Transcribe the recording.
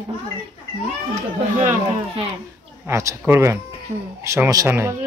হ্যাঁ। আচ্ছা করবেন, সমস্যা নেই।